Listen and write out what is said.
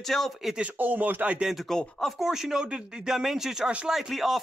Itself, it is almost identical. Of course, you know, the dimensions are slightly off.